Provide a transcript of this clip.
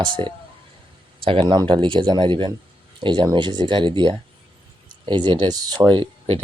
আছে, জায়গার নামটা লিখে জানাই দিবেন। এই যে আমি এসেছি গাড়ি দিয়া। এই যে এটা 6 ফিটের।